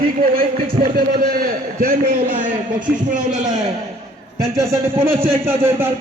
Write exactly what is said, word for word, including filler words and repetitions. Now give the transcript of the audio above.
व वैयक्तिक स्पर्धेमध्ये जय मिळवला आहे, बक्षीस मिळवलेलं आहे, त्यांच्यासाठी पुनश्च एकदा जोरदार.